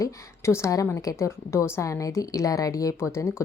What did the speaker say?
చూసారా, మనకైతే దోశ అనేది ఇలా రెడీ అయిపోతుంది.